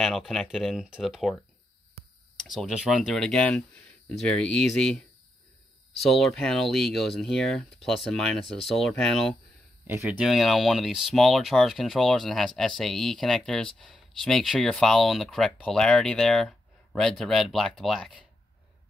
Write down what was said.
Panel connected into the port. So we'll just run through it again. It's very easy. Solar panel lead goes in here, the plus and minus of the solar panel. If you're doing it on one of these smaller charge controllers and has SAE connectors, just make sure you're following the correct polarity there. Red to red, black to black.